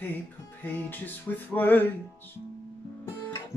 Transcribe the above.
Paper pages with words.